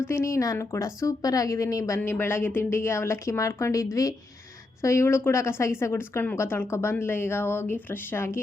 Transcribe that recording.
ನಾನು ಕೂಡ ಸೂಪರ್ ಆಗಿದ್ದೀನಿ. ಬನ್ನಿ, ಬೆಳಗ್ಗೆ ತಿಂಡಿಗೆ ಅವಲಕ್ಕಿ ಮಾಡ್ಕೊಂಡಿದ್ವಿ. ಸೊ ಇವಳು ಕೂಡ ಕಸ ಗಿಸ ಗುಡಿಸ್ಕೊಂಡು ಮುಖ ತೊಳ್ಕೊ ಬಂದ್ಲು. ಈಗ ಹೋಗಿ ಫ್ರೆಶ್ ಆಗಿ.